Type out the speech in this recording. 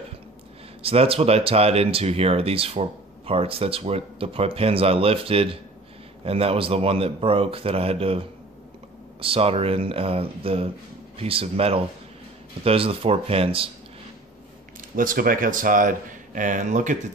So that's what I tied into here, are these four parts. That's where the pins I lifted, and that was the one that broke that I had to solder in the piece of metal. But those are the four pins. Let's go back outside and look at the